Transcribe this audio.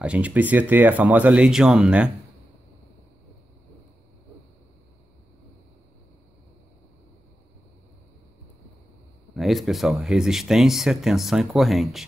A gente precisa ter a famosa lei de Ohm, né? Não é isso, pessoal? Resistência, tensão e corrente.